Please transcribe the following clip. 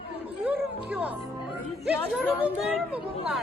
Diyorum ki o. Hiç yorumum var mı bunlar?